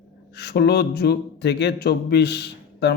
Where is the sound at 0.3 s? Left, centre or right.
Left.